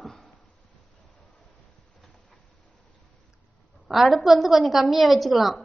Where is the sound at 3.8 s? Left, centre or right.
Centre.